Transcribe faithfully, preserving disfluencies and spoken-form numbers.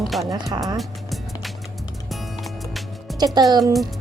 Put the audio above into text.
ก่อนนะคะ จะเติม